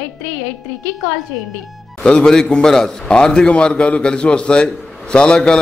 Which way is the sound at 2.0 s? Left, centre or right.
Left.